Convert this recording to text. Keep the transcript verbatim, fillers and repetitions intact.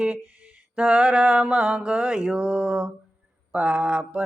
ધર્મ ગયો. પાપ.